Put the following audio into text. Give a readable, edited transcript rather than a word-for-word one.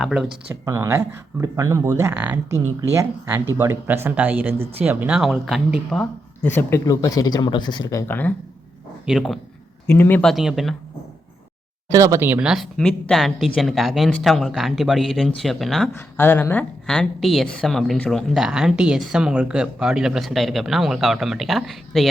லேபில் வச்சு செக் பண்ணுவாங்க. அப்படி பண்ணும்போது anti nuclear antibody present ஆகி இருந்துச்சு அப்படின்னா அவங்களுக்கு கண்டிப்பாக இந்த செப்டிக் லூப்பஸ் எரித்ரோமட்டோசிஸ் இருக்கிறதுக்கான இருக்கும். இன்னுமே பார்த்தீங்க அப்படின்னா அடுத்ததாக பார்த்தீங்க அப்படின்னா ஸ்மித் ஆன்டிஜனுக்கு அகைன்ஸ்டாக உங்களுக்கு ஆன்டிபாடி இருந்துச்சு அப்படின்னா அதை நம்ம ஆன்டி எஸ்எம் அப்படின்னு சொல்லுவோம். இந்த ஆன்டி எஸ்எம் உங்களுக்கு பாடியில் ப்ரெசென்ட் ஆகிருக்கு அப்படின்னா உங்களுக்கு ஆட்டோமேட்டிக்காக இந்த